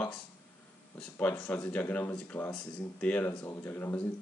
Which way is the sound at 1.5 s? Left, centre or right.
Left.